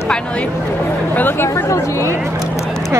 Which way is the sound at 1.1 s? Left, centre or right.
Left.